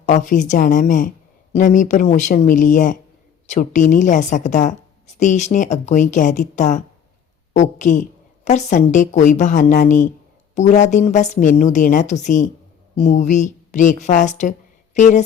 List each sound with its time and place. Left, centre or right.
0.0 s a woman's voice: left